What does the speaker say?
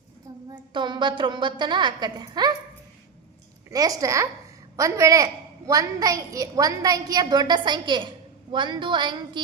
99ನ ಆಕತೆ. ಹಾಂ, ನೆಕ್ಸ್ಟ್, ಒಂದು ವೇಳೆ ಒಂದು ಅಂಕಿಯ ದೊಡ್ಡ ಸಂಖ್ಯೆ, ಒಂದು ಅಂಕಿ.